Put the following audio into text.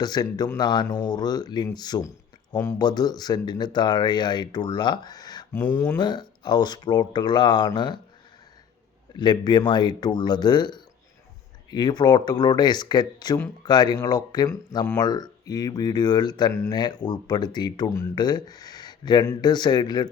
സെൻറ്റും 400 ലിങ്ക്സും 9 സെൻറ്റിന് താഴെയായിട്ടുള്ള 3 ഹൗസ് പ്ലോട്ടുകളാണ് ലഭ്യമായിട്ടുള്ളത്. ഈ പ്ലോട്ടുകളുടെ സ്കെച്ചും കാര്യങ്ങളൊക്കെ നമ്മൾ ഈ വീഡിയോയിൽ തന്നെ ഉൾപ്പെടുത്തിയിട്ടുണ്ട്. രണ്ട് സൈഡിൽ.